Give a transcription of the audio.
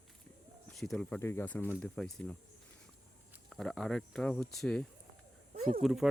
শীতলপাটির গাছের মধ্যে পাইছিল। আর আরেকটা হচ্ছে পুকুর পাড়।